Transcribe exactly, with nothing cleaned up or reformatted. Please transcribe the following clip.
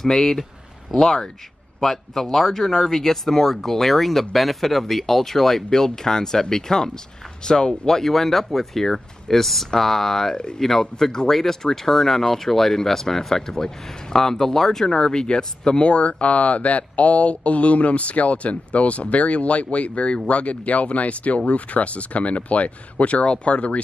Made large. But the larger an R V gets, the more glaring the benefit of the ultralight build concept becomes. So what you end up with here is, uh, you know, the greatest return on ultralight investment, effectively. Um, the larger an R V gets, the more uh, that all aluminum skeleton, those very lightweight, very rugged galvanized steel roof trusses come into play, which are all part of the